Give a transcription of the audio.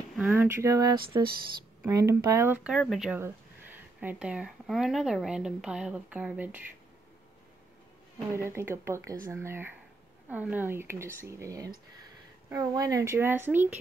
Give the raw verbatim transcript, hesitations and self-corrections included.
Why don't you go ask this random pile of garbage over right there? Or another random pile of garbage. Oh wait, I think a book is in there. Oh no, you can just see video games. Or why don't you ask me,